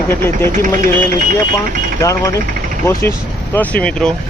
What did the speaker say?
કેટલી તેજી મંદી રહેલી છે પણ જાણવાની કોશિશ કરશે મિત્રો.